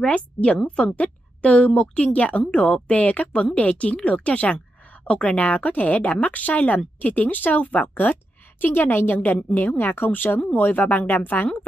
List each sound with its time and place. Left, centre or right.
0.0 s a woman's voice: left